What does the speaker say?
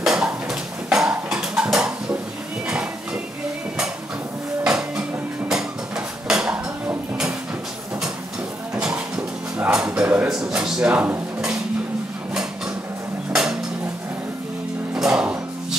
Ah, che bello, adesso ci siamo.